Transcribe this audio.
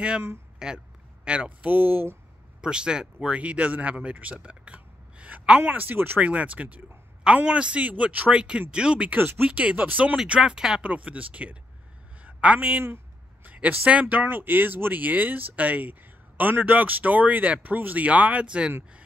Him at a full percent where he doesn't have a major setback. I want to see what Trey Lance can do. I want to see what Trey can do because we gave up so many draft capital for this kid. I mean, if Sam Darnold is what he is, a underdog story that proves the odds and